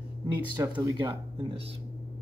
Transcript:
Neat stuff that we got in this.